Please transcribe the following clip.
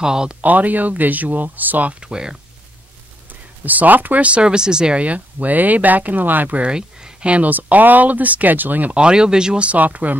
Called audiovisual software. The software services area, way back in the library, handles all of the scheduling of audiovisual software.